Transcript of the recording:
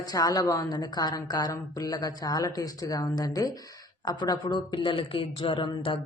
చాలా బాగుందండి. కారం కారం పుల్లగా చాలా టేస్టీగా ఉందండి. అప్పుడప్పుడు పిల్లలకి జ్వరం, దగ్గు.